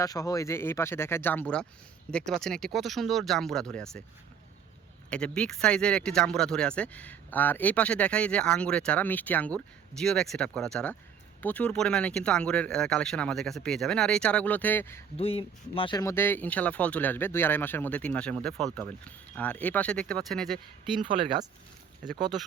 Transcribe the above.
সহ এই যে এই পাশে দেখায় জাম্বুরা, দেখতে পাচ্ছেন একটি কত সুন্দর জাম্বুরা ধরে আছে। এই যে বিগ সাইজের একটি জাম্বুরা ধরে আছে। আর এই পাশে দেখাই যে আঙ্গুরের চারা, মিষ্টি আঙ্গুর, geo bag set করা চারা। প্রচুর পরিমাণে কিন্তু আঙ্গুরের কালেকশন আমাদের কাছে পেয়ে যাবেন। আর এই চারাগুলোতে 2 মাসের মধ্যে ইনশাল্লাহ ফল চলে আসবে, 2-2.5 মাসের মধ্যে, 3 মাসের মধ্যে ফল পাবেন। আর এই পাশে দেখতে পাচ্ছেন এই যে তিন ফলের গাছ, এই যে কত।